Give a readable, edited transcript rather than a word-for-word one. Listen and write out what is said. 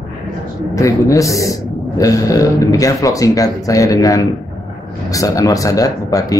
Tribunners, demikian vlog singkat saya dengan Ustadz Anwar Sadat, Bupati.